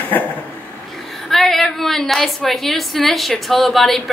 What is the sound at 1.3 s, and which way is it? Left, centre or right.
A woman's voice, centre.